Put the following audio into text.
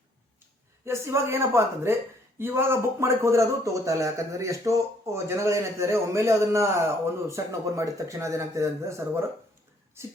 S, ಇವಾಗ ಏನಪ್ಪಾ ಅಂತಂದ್ರೆ, ಇವಾಗ ಬುಕ್ ಮಾಡಕ್ಕೆ ಹೋದ್ರೆ ಅದು ತಗೋತಾ ಇಲ್ಲ. ಯಾಕಂದ್ರೆ ಎಷ್ಟೋ ಜನಗಳು ಏನಾಗ್ತಿದ್ದಾರೆ, ಒಮ್ಮೆಲೆ ಅದನ್ನ ಒಂದು ವೆಬ್ಸೈಟ್ನ ಓಪನ್ ಮಾಡಿದ ತಕ್ಷಣ ಅದೇನಾಗ್ತಿದೆ ಅಂತಂದ್ರೆ ಸರ್ವರ್.